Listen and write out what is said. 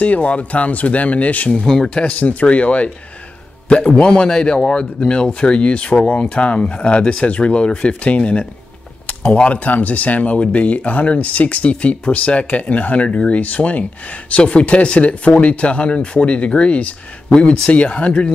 See a lot of times with ammunition when we're testing 308, that 118LR that the military used for a long time, this has Reloder 15 in it. A lot of times this ammo would be 160 feet per second in a 100 degree swing. So if we tested at 40 to 140 degrees, we would see 100.